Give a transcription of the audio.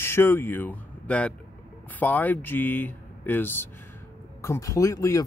Show you that 5G is completely.